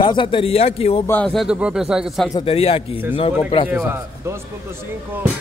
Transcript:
Salsa teriyaki, vos vas a hacer tu propia salsa teriyaki. No compraste salsa. 2.5